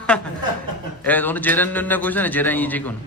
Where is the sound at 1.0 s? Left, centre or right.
Centre.